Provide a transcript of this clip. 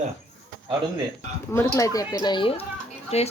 ఆడుంది. మురుకులు అయితే అయిపోయినాయి. టేస్ట్.